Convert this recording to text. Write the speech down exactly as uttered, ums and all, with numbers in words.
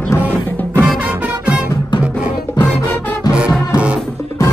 (no speech)